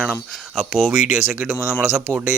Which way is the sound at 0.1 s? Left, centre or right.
Centre.